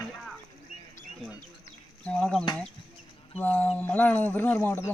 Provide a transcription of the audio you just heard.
வணக்கம்ண்ணே. மல்லாநகர் விருதுநகர் மாவட்டத்தில்.